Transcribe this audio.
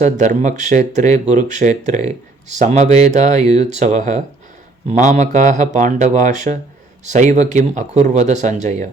Dharmakshetre Kurukshetre Samaveta Yuyutsavaha Mamakaha Pandavasha Saiva Kim Akurvada Sanjaya.